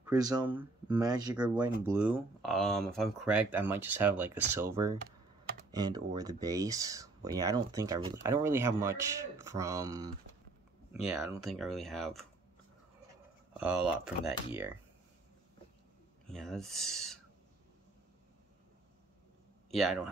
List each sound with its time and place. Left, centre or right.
0.1 s speech: centre
13.6 s speech: centre
16.3 s speech: centre
19.7 s speech: centre